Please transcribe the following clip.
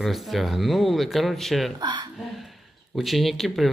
Розтягнули. Короче, ученики.